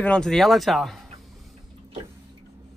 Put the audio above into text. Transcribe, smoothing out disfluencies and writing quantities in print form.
Moving on to the yellowtail.